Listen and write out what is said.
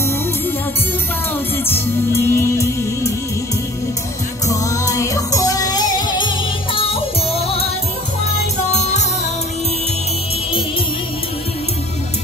不要自暴自弃，快回到我的怀抱里。